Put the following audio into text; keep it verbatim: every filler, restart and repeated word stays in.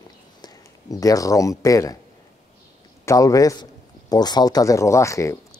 De romper, tal vez por falta de rodaje.